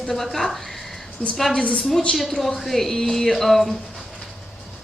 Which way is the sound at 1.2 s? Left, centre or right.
Left.